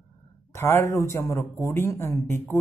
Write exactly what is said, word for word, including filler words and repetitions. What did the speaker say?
Third ରହୁଛି ଆମର coding and decoding.